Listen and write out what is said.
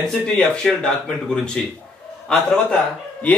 NCTE official document గురించి, ఆ తర్వాత ఏ